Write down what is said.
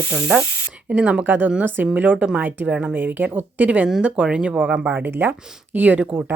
ഇനി നമുക്കതൊന്ന് സിമ്മിലോട്ട് മാറ്റി വേണം വേവിക്കാൻ. ഒത്തിരി വെന്ത് കുഴഞ്ഞു പോകാൻ പാടില്ല ഈ ഒരു കൂട്ടാൻ.